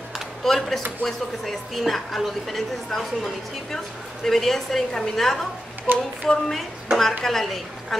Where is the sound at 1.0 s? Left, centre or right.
Centre.